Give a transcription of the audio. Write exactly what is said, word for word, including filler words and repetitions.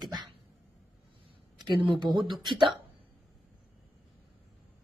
କିନ୍ତୁ ମୁଁ ବହୁତ ଦୁଃଖିତ।